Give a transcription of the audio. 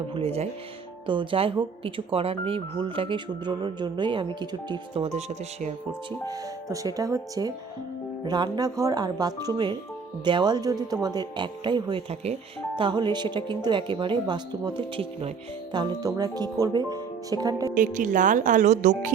ভুলে যাই। তো যাই হোক, কিছু করার নেই, ভুলটাকে শুধরানোর জন্যই আমি কিছু টিপস তোমাদের সাথে শেয়ার করছি। তো সেটা হচ্ছে, রান্নাঘর আর বাথরুমের দেওয়াল যদি তোমাদের একটাই হয়ে থাকে তাহলে সেটা কিন্তু একেবারে বাস্তুমতে ঠিক নয়। তাহলে তোমরা কি করবে, সেখানটা একটি লাল আলো দক্ষিণ